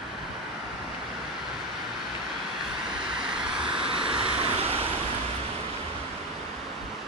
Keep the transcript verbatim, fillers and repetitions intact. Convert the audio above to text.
(no speech)